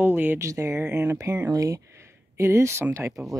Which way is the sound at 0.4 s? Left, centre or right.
Right.